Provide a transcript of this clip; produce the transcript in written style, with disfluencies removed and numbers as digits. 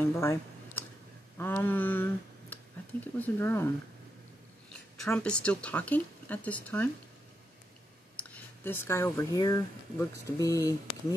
By. I think it was a drone. Trump is still talking at this time. This guy over here looks to be, can you